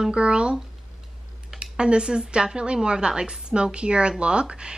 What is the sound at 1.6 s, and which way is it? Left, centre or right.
A woman's voice, right.